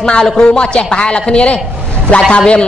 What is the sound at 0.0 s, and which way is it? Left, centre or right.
A woman's voice, left.